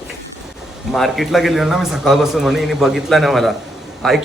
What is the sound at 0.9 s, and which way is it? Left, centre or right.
A man's voice, centre.